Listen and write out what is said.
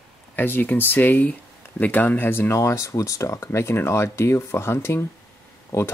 As you can see, the gun has a nice woodstock, making it ideal for hunting or